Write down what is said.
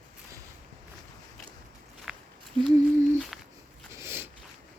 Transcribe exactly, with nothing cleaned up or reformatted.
Mm.